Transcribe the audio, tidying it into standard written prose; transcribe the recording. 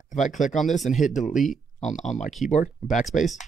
If I click on this and hit delete on my keyboard, backspace,